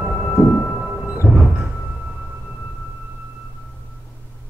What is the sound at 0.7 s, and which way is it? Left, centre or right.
Music, centre.